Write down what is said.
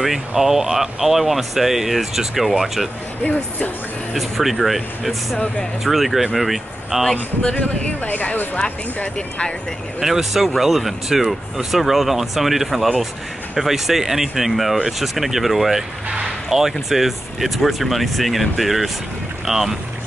All I want to say is just go watch it. It was so good. It's pretty great. It's so good. It's a really great movie. Like literally, like I was laughing throughout the entire thing. And it was so relevant too. It was so relevant on so many different levels. If I say anything though, it's just gonna give it away. All I can say is it's worth your money seeing it in theaters.